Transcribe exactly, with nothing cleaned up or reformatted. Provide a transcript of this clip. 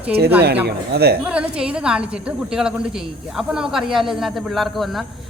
ചെയ്ത് കാണിക്കാൻ പറയും. അതെ. ഇവരൊന്ന് ചെയ്ത് കാണിച്ചിട്ട് കുട്ടികളെ കൊണ്ട് ചെയ്യിക്കുക. അപ്പോൾ നമുക്കറിയാമല്ലോ ഇതിനകത്ത് പിള്ളേർക്ക് വന്ന.